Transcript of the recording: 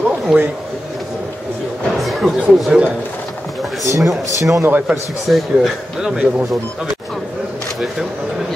Oui. Sinon, on n'aurait pas le succès que nous avons aujourd'hui.